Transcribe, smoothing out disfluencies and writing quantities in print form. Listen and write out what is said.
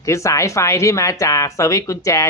คือสายไฟที่มาจากสวิตช์กุญแจ